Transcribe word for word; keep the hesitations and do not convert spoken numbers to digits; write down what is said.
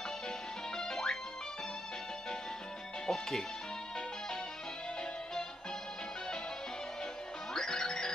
オッケー。